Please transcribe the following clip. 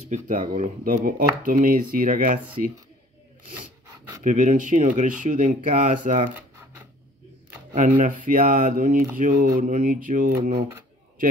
Spettacolo, dopo 8 mesi ragazzi, peperoncino cresciuto in casa, annaffiato ogni giorno, ogni giorno. Cioè,